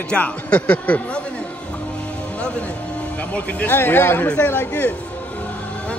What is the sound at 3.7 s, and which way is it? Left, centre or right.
Speech, left.